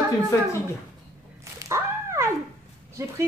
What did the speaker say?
Tu me fatigues. J'ai pris.